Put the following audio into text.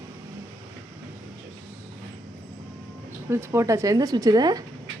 சுவிட்ச் போட்டாச்சு. எந்த சுவிட்ச் இது?